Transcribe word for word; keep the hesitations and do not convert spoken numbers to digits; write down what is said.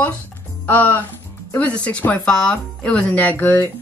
Uh, it was a six point five. It wasn't that good.